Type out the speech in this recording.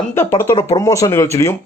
அந்த படத்தோட ப்ரொமோஷன் நிகழ்ச்சியிலையும்.